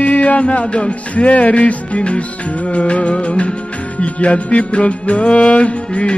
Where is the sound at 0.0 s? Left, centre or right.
Left.